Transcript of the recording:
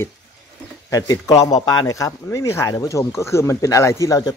แผ่นปิดกรองบ่อปลาหน่อยครับมันไม่มีขายนะผู้ชมก็คือมันเป็นอะไรที่เราจะ